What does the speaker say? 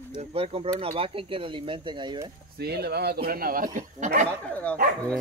Después comprar una vaca y que la alimenten ahí, ¿ves? Sí, le vamos a comprar una vaca. Una vaca.